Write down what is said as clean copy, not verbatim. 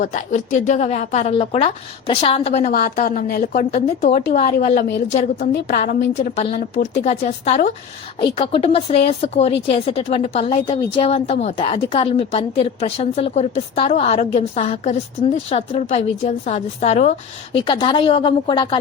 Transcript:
అవుతాయి. వృత్తి ఉద్యోగ వ్యాపారంలో కూడా ప్రశాంతమైన వాతావరణం నెలకొంటుంది. తోటి వారి వల్ల మేలు జరుగుతుంది. ప్రారంభించిన పనులను పూర్తిగా చేస్తారు. ఇక కుటుంబ శ్రేయస్సు కోరి చేసేటటువంటి పనులు అయితే విజయవంతం అవుతాయి. అధికారులు మీ పనితీరు ప్రశంసలు కురిపిస్తారు. ఆరోగ్యం సహకరిస్తుంది. శత్రువులపై విజయం సాధిస్తారు. ఇక ధనయోగము కూడా.